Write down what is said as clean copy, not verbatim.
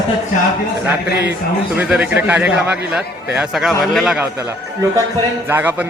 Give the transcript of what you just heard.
4 दिवस रात्री तुम्ही जर इकडे कार्यक्रमात गेलात तर ह्या सगळा भरलेला गावताला. लोकांपर्यंत. जागा पण.